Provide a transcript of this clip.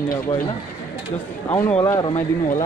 अब होइन, जस आउनु होला, रमाइदिनु होला।